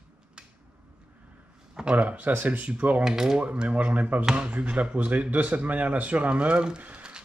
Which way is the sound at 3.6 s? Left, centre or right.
Right.